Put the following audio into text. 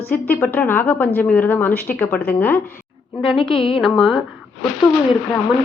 சித்தி பெற்ற நாகபஞ்சமி விரதம் அனுஷ்டிக்கப்படுதுங்க. இந்த அன்னைக்கு நம்ம புத்தூர் இருக்கிற அம்மன்